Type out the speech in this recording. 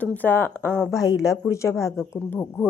तुमचा बाहीला पुढच्या भागाकडून घोळ.